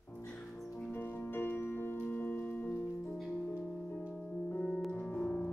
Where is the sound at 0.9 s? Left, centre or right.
Left.